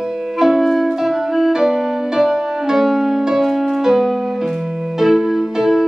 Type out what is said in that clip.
(no speech)